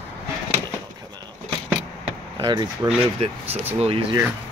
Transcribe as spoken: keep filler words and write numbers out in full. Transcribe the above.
And it'll come out. I already removed it, so it's a little easier.